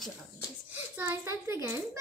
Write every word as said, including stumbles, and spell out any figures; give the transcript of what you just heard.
So I start again.